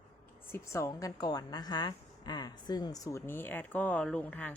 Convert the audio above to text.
12 กันก่อนนะคะ ซึ่งสูตรนี้แอดก็ลงทาง